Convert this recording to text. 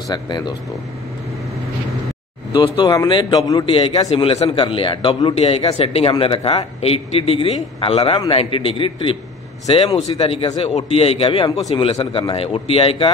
सकते हैं। दोस्तों हमने WTI का सिमुलेशन कर लिया। WTI का सेटिंग हमने रखा 80 degree alarm, 90 degree trip. Same उसी तरीके से OTI का भी हमको सिमुलेशन करना है। OTI का।